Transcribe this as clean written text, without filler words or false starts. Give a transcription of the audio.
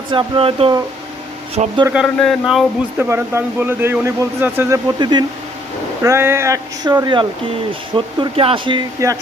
আপনারা হয়তো শব্দর কারণে নাও বুঝতে পারেন, তো আমি বলে দিই। উনি বলতে চাচ্ছে যে প্রতিদিন প্রায় 100 রিয়াল কি 70 কি 80 কি।